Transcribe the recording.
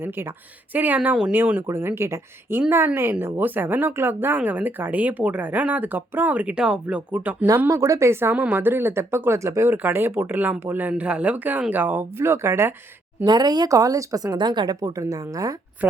கேட்டான். சரி அண்ணா ஒன்றே ஒன்று கொடுங்கன்னு கேட்டேன். இந்த அண்ணன் என்னவோ 7 o'clock தான் அங்கே வந்து கடையே போடுறாரு. ஆனால் அதுக்கப்புறம் அவர்கிட்ட அவ்வளோ கூட்டம். நம்ம கூட பேசாமல் மதுரையில் தெப்பக்குளத்தில் போய் ஒரு கடையை போட்டுடலாம் போலன்ற அளவுக்கு அங்கே அவ்வளோ கடை. நிறைய காலேஜ் பசங்க தான் கடை போட்டிருந்தாங்க.